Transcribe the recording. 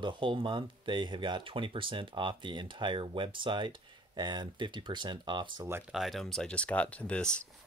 The whole month they have got 20% off the entire website and 50% off select items. I just got this